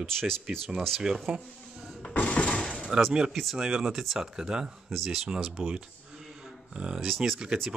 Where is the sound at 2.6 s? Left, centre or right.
Centre.